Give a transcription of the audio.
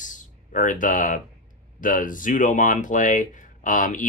or the Zudomon play.